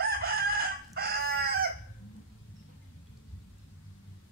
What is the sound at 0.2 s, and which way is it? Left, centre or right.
Chicken, right.